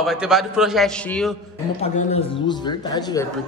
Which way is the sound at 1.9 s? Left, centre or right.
Centre.